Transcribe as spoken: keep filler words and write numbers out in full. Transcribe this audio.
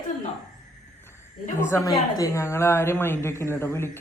തിന്നോ. ഈ സമയത്ത് ഞങ്ങൾ ആരും മൈൻഡ് വെക്കില്ല കേട്ടോ. വിളിക്കും.